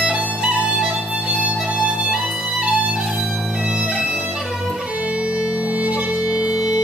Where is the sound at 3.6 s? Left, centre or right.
Centre.